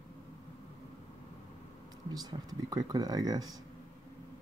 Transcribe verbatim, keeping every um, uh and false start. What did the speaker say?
You just have to be quick with it, I guess.